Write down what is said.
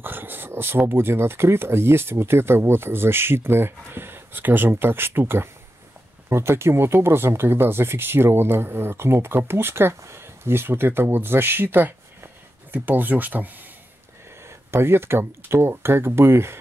Свободен, открыт, а есть вот эта вот защитная, скажем так, штука. Вот таким вот образом, когда зафиксирована кнопка пуска, есть вот эта вот защита, ты ползешь там по веткам, то как бы